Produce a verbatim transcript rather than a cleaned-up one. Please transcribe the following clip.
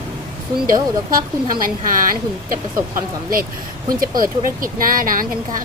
คุณเด้อแล้วถ้าคุณทำการค้าคุณจะประสบความสำเร็จ คุณจะเปิดธุรกิจหน้าร้านกันค้า